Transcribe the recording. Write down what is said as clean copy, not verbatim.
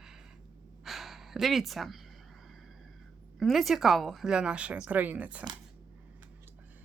Дивіться, не цікаво для нашої країни це.